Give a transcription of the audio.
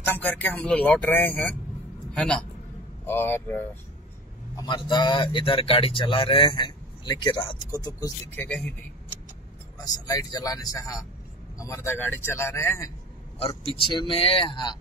खत्म करके हम लोग लौट रहे हैं, है ना। और अमरदा इधर गाड़ी चला रहे हैं, लेकिन रात को तो कुछ दिखेगा ही नहीं, थोड़ा सा लाइट जलाने से। हाँ, अमरदा गाड़ी चला रहे हैं और पीछे में हाँ।